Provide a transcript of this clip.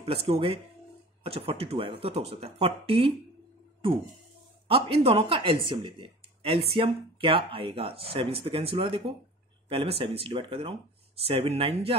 Plus के हो गए, अच्छा 42 आएगा तो हो सकता है 42। अब इन दोनों का एलसीएम लेते हैं, एलसीएम क्या आएगा, 7 से तो कैंसिल हो रहा है, देखो पहले मैं 7 से डिवाइड कर दे रहा हूं, 7 9 जा।